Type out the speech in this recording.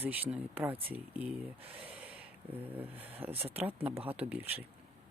Фізичної праці і затрат набагато більший.